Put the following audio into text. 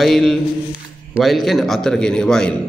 While කියන්නේ අතර කියන එක, while.